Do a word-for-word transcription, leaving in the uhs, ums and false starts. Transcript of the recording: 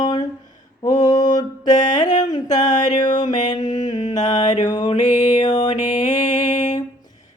ഉത്തരം തരുമെന്നരുളിയോനേ.